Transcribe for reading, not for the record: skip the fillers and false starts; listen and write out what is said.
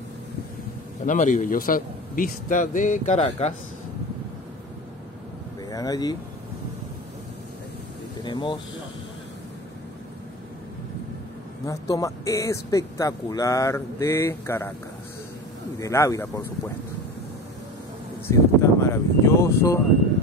Una maravillosa vista de Caracas. Vean allí. Ahí tenemos una toma espectacular de Caracas y del Ávila, por supuesto. El cielo está maravilloso.